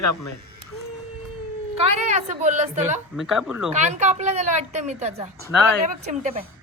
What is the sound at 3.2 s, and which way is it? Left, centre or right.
Speech, centre.